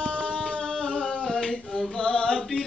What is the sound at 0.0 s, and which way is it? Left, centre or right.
Music, left.